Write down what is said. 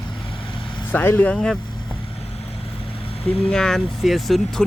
สายเหลืองครับ ทีมงานเสียศูนย์ทุน